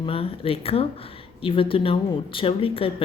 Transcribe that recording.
ರೇಖಾ. ಇವತ್ತು ನಾವು ಚವಳಿಕಾಯಿ.